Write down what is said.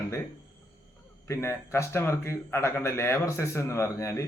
ഉണ്ട്. പിന്നെ കസ്റ്റമർക്ക് അടക്കേണ്ട ലേബർ സെസ് എന്ന് പറഞ്ഞാൽ